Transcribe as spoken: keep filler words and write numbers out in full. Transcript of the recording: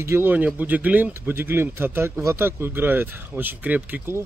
Ягеллония Буде-Глимт. Буде-Глимт атак, в атаку играет. Очень крепкий клуб.